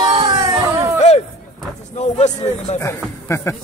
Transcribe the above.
Hey! There's no whistling in my face.